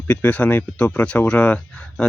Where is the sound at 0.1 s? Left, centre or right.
Left.